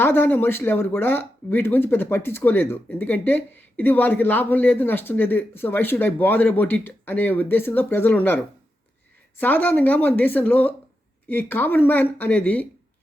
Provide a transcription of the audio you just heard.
సాధారణ మనుషులు ఎవరు కూడా వీటి గురించి పెద్ద పట్టించుకోలేదు. ఎందుకంటే ఇది వాళ్ళకి లాభం లేదు, నష్టం లేదు, so why should I bother about it అనే ఉద్దేశంలో ప్రజలు ఉన్నారు. సాధారణంగా మన దేశంలో ఈ కామన్ మ్యాన్ అనేది